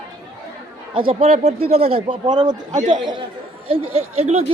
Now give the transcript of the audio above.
আচ্ছা, পরবর্তীটা দেখাই, পরবর্তী। আচ্ছা, এগুলো কি?